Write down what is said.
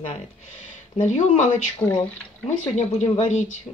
Знает. Нальем молочко. Мы сегодня будем варить.